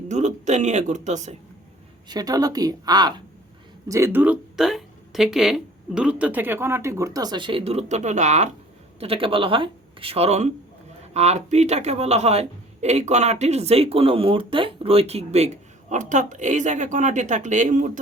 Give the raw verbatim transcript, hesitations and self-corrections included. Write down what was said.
দূরত্বে নিয়ে ঘুরতেছে, সেটা হলো কি আর। যে দূরত্বে থেকে দূরত্ব থেকে কণাটি ঘুরতেছে, সেই দূরত্বটা হলো আর, যেটাকে বলা হয় সরণ। আর পিটাকে বলা হয় এই কণাটির যেই কোনো মুহূর্তে রৈখিক বেগ, অর্থাৎ এই জায়গায় কণাটি থাকলে এই মুহূর্তে।